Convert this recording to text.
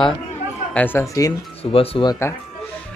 ऐसा सीन सुबह सुबह का।